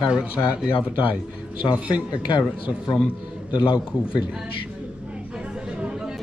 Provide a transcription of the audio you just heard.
Carrots out the other day, so I think the carrots are from the local village.